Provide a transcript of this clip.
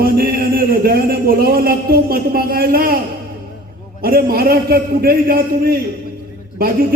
आणि हृदयाने बोलावं लागतो मत मागायला. अरे, महाराष्ट्रात कुठेही जा तुम्ही, बाजूच्या.